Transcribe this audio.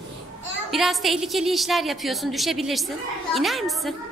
Biraz tehlikeli işler yapıyorsun, düşebilirsin. İner misin?